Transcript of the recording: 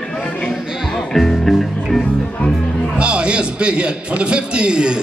Oh, here's a big hit from the 50s.